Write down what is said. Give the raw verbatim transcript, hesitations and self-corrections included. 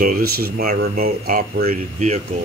So this is my remote operated vehicle.